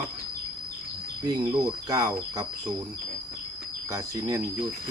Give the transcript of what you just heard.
วิ่งลูด9กับ0กาซิเนนอยู่ท